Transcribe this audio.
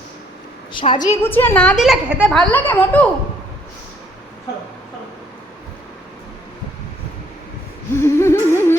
সাজিয়ে গুছিয়ে না দিলে খেতে ভাল লাগে মোটু?